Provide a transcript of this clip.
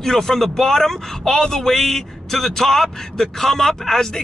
You know, from the bottom all the way to the top, the come up, as they